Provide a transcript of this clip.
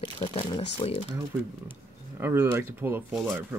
Put them in a sleeve. I hope we. I really like to pull a full art from.